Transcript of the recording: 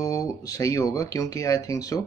सही होगा, क्योंकि I think so.